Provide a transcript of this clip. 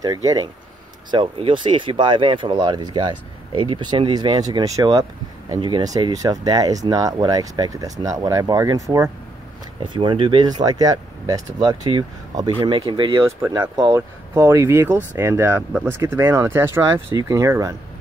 they're getting. So you'll see if you buy a van from a lot of these guys, 80% of these vans are going to show up and you're going to say to yourself, that is not what I expected. That's not what I bargained for. If you want to do business like that, best of luck to you. I'll be here making videos, putting out quality vehicles, and but let's get the van on a test drive so you can hear it run.